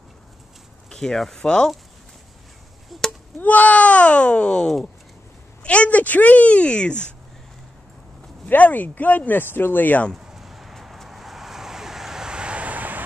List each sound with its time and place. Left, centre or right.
0.8 s speech: centre
3.1 s speech: left
8.5 s speech: left
10.1 s vehicle: centre; by 13.0 s right